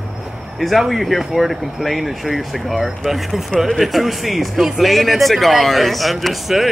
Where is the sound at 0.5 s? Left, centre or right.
Centre.